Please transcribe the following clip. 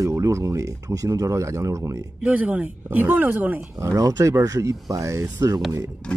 有60公里，从新都桥到雅江60公里。 60公里，一共60公里。啊，然后这边是140公里。